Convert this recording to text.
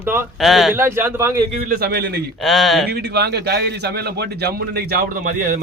எல்லாம் சேர்ந்து வாங்க எங்க வீட்டுல சமையல் இன்னைக்கு. எங்க வீட்டுக்கு வாங்க, காய்கறி சமையல போட்டு ஜம்முன்னு இன்னைக்கு சாப்பிடுறோம் மதியம்.